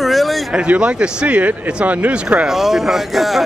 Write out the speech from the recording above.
Really? And if you'd like to see it, it's on Newscraft. Oh my God.